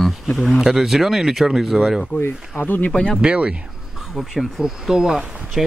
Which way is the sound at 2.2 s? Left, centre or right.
Left.